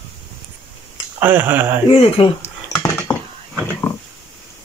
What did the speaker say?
हाय हाय हाय। ये देखें।